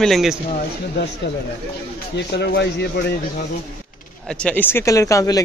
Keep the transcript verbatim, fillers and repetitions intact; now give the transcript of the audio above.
मिलेंगे इसमें। हाँ, इसमें दस कलर है। ये कलर वाइज ये पड़े, दिखा दो। अच्छा, इसके कलर कहाँ पे लगे?